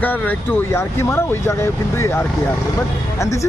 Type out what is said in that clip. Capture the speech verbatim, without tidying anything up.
একটু ইয়ার্কি মারা, ওই জায়গায় কিন্তু ইয়ার্কি আছে, but and this.